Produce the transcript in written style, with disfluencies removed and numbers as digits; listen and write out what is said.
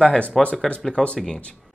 Da resposta, eu quero explicar o seguinte.